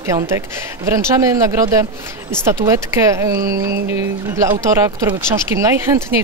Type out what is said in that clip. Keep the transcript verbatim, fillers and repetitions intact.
Piątek. Wręczamy nagrodę, statuetkę dla autora, którego książki najchętniej